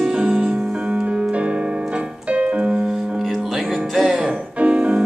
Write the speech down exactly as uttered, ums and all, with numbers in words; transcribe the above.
It lingered there.